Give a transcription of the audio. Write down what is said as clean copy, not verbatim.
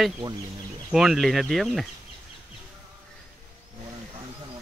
ગોંડલી નદી એમ ને?